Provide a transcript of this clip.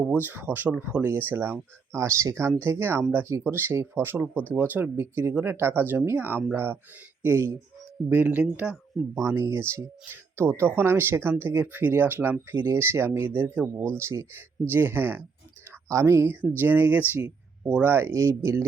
সবুজ ফসল ফলিয়েছিলাম। আর সেখান থেকে আমরা কী করে সেই ফসল প্রতি বছর বিক্রি করে টাকা জমিয়ে আমরা এই বিল্ডিংটা বানিয়েছি। তো তখন আমি সেখান থেকে ফিরে আসলাম। ফিরে এসে আমি এদেরকে বলছি যে হ্যাঁ, আমি জেনে গেছি ওরা এই বিল্ডিং।